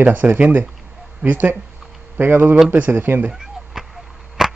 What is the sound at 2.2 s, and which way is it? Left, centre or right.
Speech, right.